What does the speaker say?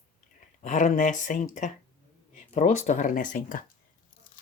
Гарнесенька. Просто гарнесенька.